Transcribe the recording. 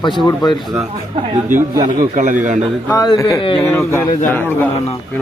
പൈസ കൂടി പോയി. അതാ എനക്ക് വെക്കാനുള്ളത് കണ്ടത്. എങ്ങനെ വെക്കാം? എങ്ങനെ കൊടുക്കാം?